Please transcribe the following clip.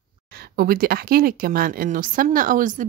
وبدي أحكي لك كمان إنه السمنة أو الزبدة.